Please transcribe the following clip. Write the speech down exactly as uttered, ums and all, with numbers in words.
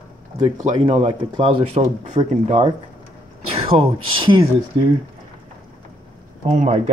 The, you know, like the clouds are so freaking dark. Oh, Jesus, dude. Oh my God.